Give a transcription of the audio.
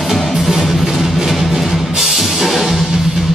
(no speech)